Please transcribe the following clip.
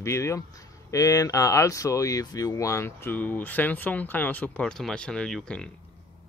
Video. And also, if you want to send some kind of support to my channel, you can.